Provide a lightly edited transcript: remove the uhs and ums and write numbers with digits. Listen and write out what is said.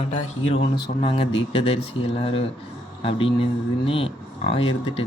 ஹீரோன்னு சொன்னாங்க தீர்க்கதரிசி எல்லாரும் அப்படின்னு 1008.